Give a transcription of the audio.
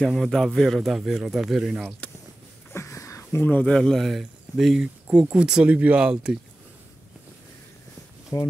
Siamo davvero, davvero, davvero in alto. Uno dei cucuzzoli più alti. Con